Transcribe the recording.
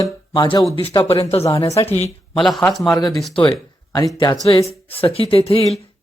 माझ्या उद्दिष्टापर्यंत जाण्यासाठी मला हाच मार्ग दिसतोय. आणि त्याच वेळेस सखी तेथे येईल.